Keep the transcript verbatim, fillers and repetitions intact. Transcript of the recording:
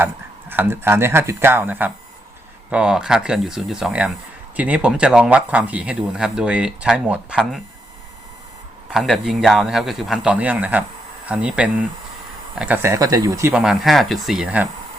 อ่านอ่านได้ ห้าจุดเก้า นะครับ ก็คลาดเคลื่อนอยู่ ศูนย์จุดสอง แอมป์ทีนี้ผมจะลองวัดความถี่ให้ดูนะครับ โดยใช้โหมด pulse pulse แบบยิงยาวนะครับ ก็คือ pulse ต่อเนื่องนะครับ อันนี้เป็นกระแสก็จะอยู่ที่ประมาณ ห้าจุดสี่ นะครับ